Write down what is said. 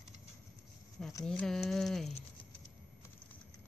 แบบนี้เลย